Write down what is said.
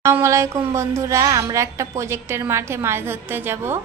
আসসালামু আলাইকুম বন্ধুরা, আমরা একটা প্রজেক্টের মাঠে মাছ ধরতে যাব।